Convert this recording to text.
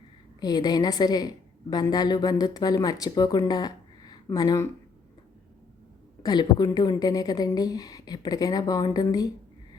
ఏదైనా సరే బంధాలు బంధుత్వాలు మర్చిపోకుండా మనం కలుపుకుంటూ ఉంటేనే కదండి ఎప్పటికైనా బాగుంటుంది.